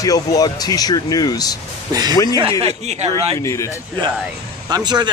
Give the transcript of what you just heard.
ATL Vlog t-shirt news. When you need it, where you need it. That's right. I'm sure.